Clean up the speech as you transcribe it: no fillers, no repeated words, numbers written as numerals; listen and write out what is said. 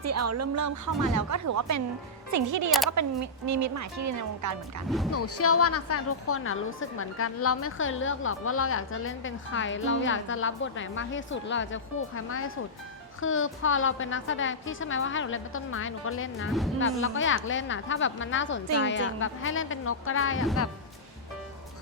GL เริ่มเข้ามาแล้วก็ถือว่าเป็นสิ่งที่ดีแล้วก็เป็นนิมิตหมายที่ดีในวงการเหมือนกัน หนูเชื่อว่านักแสดงทุกคนอ่ะรู้สึกเหมือนกัน เราไม่เคยเลือกหรอกว่าเราอยากจะเล่นเป็นใคร เราอยากจะรับบทไหนมากที่สุด เราอยากจะคู่ใครมากที่สุด คือพอเราเป็นนักแสดงพี่ใช่ไหมว่าให้หนูเล่นเป็นต้นไม้หนูก็เล่นนะ แบบเราก็อยากเล่นนะถ้าแบบมันน่าสนใจ จริงๆ อ่ะแบบให้เล่นเป็นนกก็ได้อ่ะแบบ